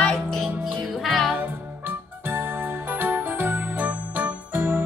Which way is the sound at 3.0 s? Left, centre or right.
Right.